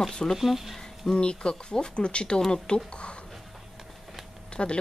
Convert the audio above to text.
Абсолютно никакво, включително тук. Това дали